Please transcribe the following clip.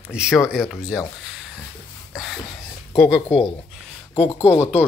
Еще эту взял. Кока-колу. Кока-кола тоже.